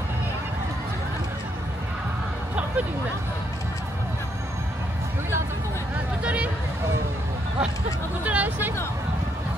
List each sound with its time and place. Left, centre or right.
6.2 s speech: centre
8.2 s speech: centre